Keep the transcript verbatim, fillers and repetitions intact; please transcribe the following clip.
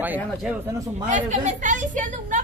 Pegando, cheve, usted no es su madre. Es que me está diciendo un nombre.